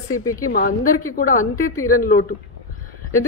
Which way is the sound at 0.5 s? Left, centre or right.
Left.